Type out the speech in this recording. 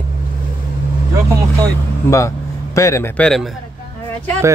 ¿Yo cómo estoy? Va, espéreme, espéreme. Agachate.